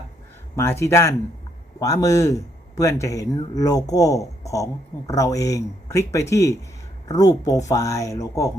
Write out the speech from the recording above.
มาที่ด้านขวามือเพื่อนจะเห็นโลโก้ของเราเอง คลิกไปที่ รูปโปรไฟล์โลโก้ของ